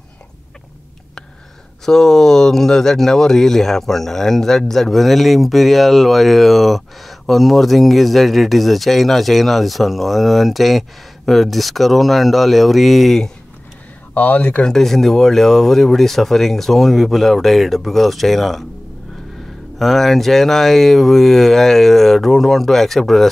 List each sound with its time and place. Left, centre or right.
1.9 s speech: centre
14.1 s speech: left
14.7 s speech: centre
19.8 s speech: centre